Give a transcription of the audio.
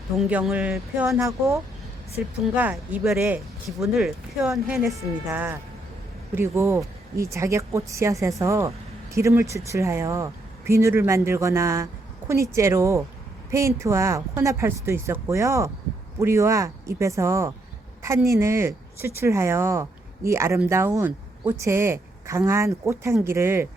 동경을 표현하고 슬픔과 이별의 기분을 표현해냈습니다. 그리고 이 작약꽃 씨앗에서 기름을 추출하여 비누를 만들거나 코니째로 페인트와 혼합할 수도 있었고요. 뿌리와 잎에서 탄닌을 추출하여 이 아름다운 꽃의 강한 꽃향기를